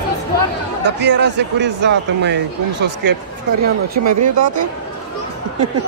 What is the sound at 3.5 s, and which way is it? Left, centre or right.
Speech, right.